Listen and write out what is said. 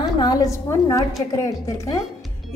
4 spoon நாட்டு சர்க்கரை எடுத்திருக்கேன்.